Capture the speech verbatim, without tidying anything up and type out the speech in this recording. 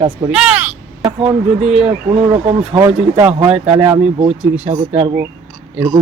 কাজ করি। এখন যদি কোনো রকম সহযোগিতা হয়, তাহলে আমি বউ চিকিৎসা করতে পারবো এরকম।